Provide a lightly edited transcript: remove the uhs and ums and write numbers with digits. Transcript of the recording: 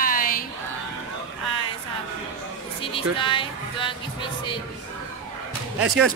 Hi. Hi, what's up? You see this guy? Don't give me seat. Excuse.